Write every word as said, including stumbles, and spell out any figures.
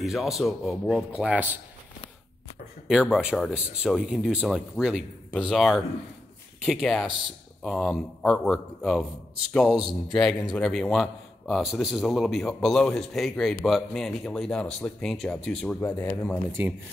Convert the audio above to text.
He's also a world-class airbrush artist, so he can do some like really bizarre, kick-ass um, artwork of skulls and dragons, whatever you want. Uh, so this is a little bit below his pay grade, but man, he can lay down a slick paint job too. So we're glad to have him on the team.